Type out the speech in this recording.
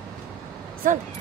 Sal.